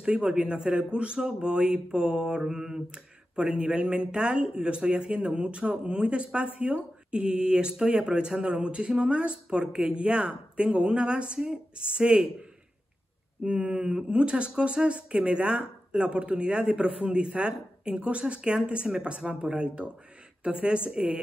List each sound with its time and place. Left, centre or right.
0.0 s speech: right
13.4 s speech: right